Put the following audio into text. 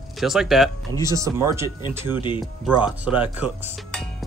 Just like that. And you just submerge it into the broth so that it cooks.